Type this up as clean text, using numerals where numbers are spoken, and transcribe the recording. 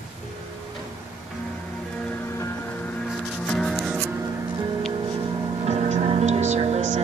Transducer listen.